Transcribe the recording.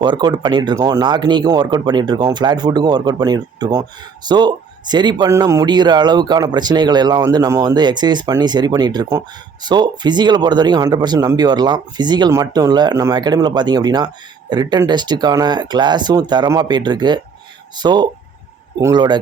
Work out பண்ணிகிட்ருக்கோம். நாக்னிக்கும் work out பண்ணிகிட்ருக்கோம். Flat ஃபுட்டுக்கும் work out பண்ணிகிட்ருக்கோம். ஸோ சரி பண்ண முடிகிற அளவுக்கான பிரச்சனைகள் எல்லாம் வந்து நம்ம வந்து எக்ஸசைஸ் பண்ணி சரி பண்ணிகிட்ருக்கோம். ஸோ ஃபிசிக்கலை பொறுத்த வரைக்கும் 100% நம்பி வரலாம். ஃபிசிக்கல் மட்டும் இல்லை, நம்ம அகாடமியில் பார்த்திங்க அப்படின்னா ரிட்டன் டெஸ்ட்டுக்கான கிளாஸும் தரமாக போயிட்டுருக்கு. ஸோ உங்களோட.